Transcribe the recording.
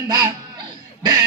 না।